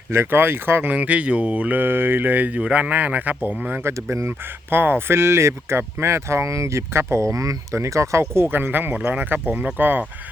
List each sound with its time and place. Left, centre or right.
0.3 s speech: right
0.9 s speech: right
1.8 s speech: right
2.6 s speech: right
3.8 s speech: right
4.7 s speech: right
8.4 s speech: right